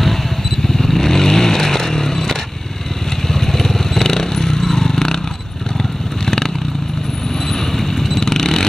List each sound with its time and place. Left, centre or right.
0.7 s vehicle: centre
6.2 s vehicle: centre
7.7 s vehicle: centre